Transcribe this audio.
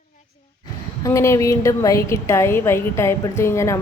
അങ്ങനെ വീണ്ടും വൈകിട്ടായി. വൈകിട്ടായപ്പോഴത്തേക്കും ഞാൻ.